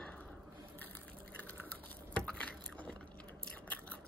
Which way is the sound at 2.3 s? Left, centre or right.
Left.